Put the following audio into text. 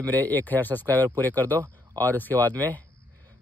मेरे 1000 सब्सक्राइबर पूरे कर दो और उसके बाद में।